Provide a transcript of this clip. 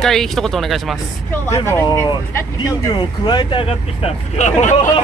回一言お願いします。でもリングを加えて上がってきたんですけど。